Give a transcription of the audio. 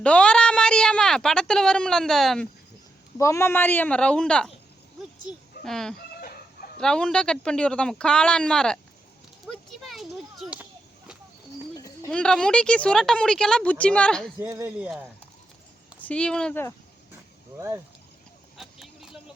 Dora மாதிரியாம்மா, படத்தில் வரும்ல அந்த பொம்மை மாதிரியாம்மா, ரவுண்டா. ம், ரவுண்டாக கட் பண்ணி விடுறதாம்மா காளான் மாற. உன்ற முடிக்கு சுரட்ட முடிக்கெல்லாம் புச்சி மாற. சேவையிலையா? சீவனுதான்.